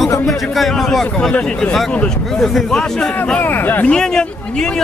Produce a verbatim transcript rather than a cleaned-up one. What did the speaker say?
Ну, то ми чекаємо Авакова тут, Подождите так? секундочку. Ваше мнение, мнение.